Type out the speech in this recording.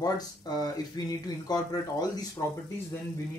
If we need to incorporate all these properties, then we need